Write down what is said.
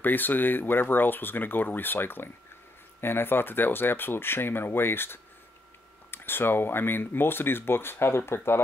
Basically, whatever else was going to go to recycling. And I thought that that was absolute shame and a waste. So, I mean, most of these books Heather picked out.